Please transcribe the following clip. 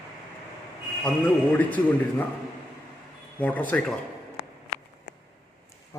അന്ന് ഓടിച്ചു കൊണ്ടിരുന്ന മോട്ടോർ സൈക്കിളാണ്.